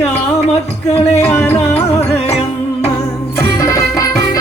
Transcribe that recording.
മക്കളെ അനാഥയെന്ന്.